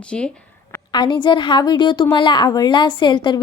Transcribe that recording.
आणि जर हा व्हिडिओ तुम्हाला आवडला असेल तर.